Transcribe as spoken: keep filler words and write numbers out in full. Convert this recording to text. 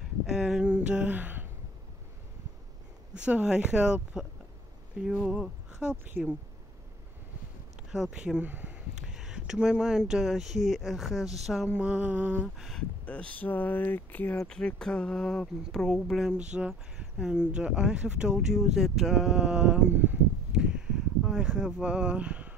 And uh, so I help you help him. Help him. To my mind, uh, he has some uh, psychiatric uh, problems, uh, and I have told you that uh, I have uh,